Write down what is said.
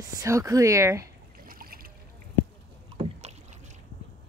So clear.